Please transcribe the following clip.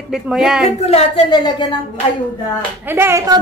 Bit mo yan. Bit ko lahat yan, lalagyan ng ayuda. Hindi, ito.